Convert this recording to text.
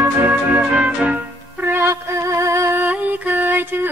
รักเอ๋ยเคยชื่